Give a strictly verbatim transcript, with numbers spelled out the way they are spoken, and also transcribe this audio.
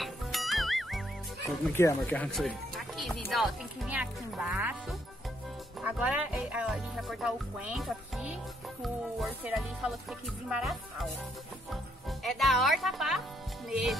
Como é que é, amor? Que arranca isso aí? Aqui, vida, ó, tem que vir aqui embaixo. Agora a gente vai cortar o coentro aqui. O horteiro ali falou que tem que desembaraçar, ó. É da horta pra mesa.